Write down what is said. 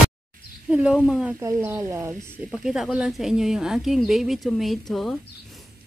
Hello mga kalalabs. Ipakita ko lang sa inyo yung aking baby tomato.